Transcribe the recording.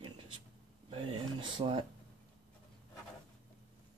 You can just put it in the slot.